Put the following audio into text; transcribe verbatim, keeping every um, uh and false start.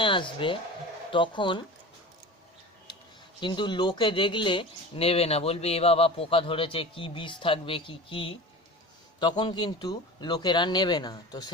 আসবে তখন কিন্তু লোকে দেখলে নেবে না, বলবে এ বাবা পোকা ধরেছে, কি বীজ থাকবে কি কি, তখন কিন্তু লোকেরা নেবে না। তো।